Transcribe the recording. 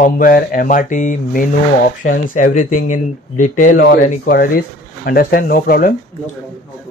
Firmware, MRT, menu, options, everything in detail or any queries. Understand? No problem? No problem.